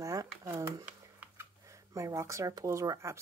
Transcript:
That. My Rockstar pulls were absolutely.